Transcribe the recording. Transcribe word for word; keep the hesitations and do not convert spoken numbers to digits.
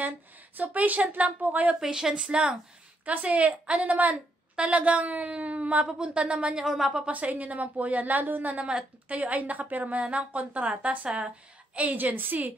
So, patient lang po kayo, patience lang. Kasi, ano naman, talagang mapapunta naman yan or mapapasa inyo naman po yan. Lalo na naman at kayo ay nakapirma na ng kontrata sa agency.